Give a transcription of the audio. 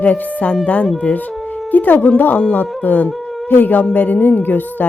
Sendendir. Kitabında anlattığın, peygamberinin gösterdiğin.